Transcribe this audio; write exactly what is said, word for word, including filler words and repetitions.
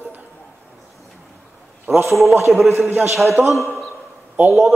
Rasulullohga biriktirilgan shayton Allohning.